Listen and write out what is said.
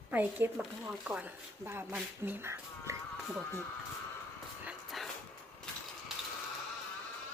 ไปเก็บหมากม่วงก่อนว่ามันมีหมากหรือบ่มีนะจ๊ะ.